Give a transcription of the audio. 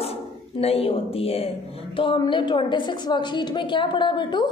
नहीं होती है। तो हमने 26 वर्कशीट में क्या पढ़ा बेटू?